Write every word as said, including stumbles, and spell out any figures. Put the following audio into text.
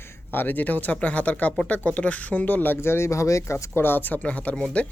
আর এই যেটা হচ্ছে আপনার হাতার কাপড়টা কতটা সুন্দর লাক্সারিভাবে কাজ করা আছে আপনার হাতার মধ্যে।